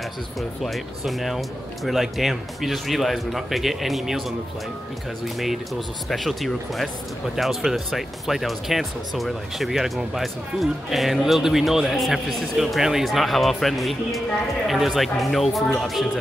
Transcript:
Asses for the flight. So now we're like, damn, we just realized we're not gonna get any meals on the flight because we made those specialty requests, but that was for the flight that was canceled. So we're like, shit, we gotta go and buy some food. And little did we know that San Francisco apparently is not halal friendly, and there's like no food options.